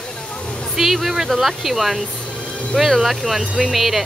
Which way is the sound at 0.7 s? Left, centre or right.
Centre.